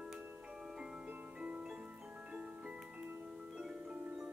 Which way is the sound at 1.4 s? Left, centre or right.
Centre.